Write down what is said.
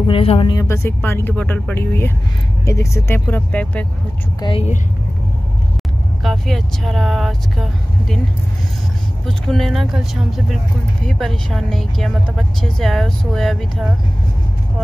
सामान नहीं है, बस एक पानी की बोतल पड़ी हुई है। ये देख सकते हैं पूरा पैक पैक हो चुका है। ये काफ़ी अच्छा रहा आज का दिन। पुचकू ने ना कल शाम से बिल्कुल भी परेशान नहीं किया, मतलब अच्छे से आया, सोया भी था।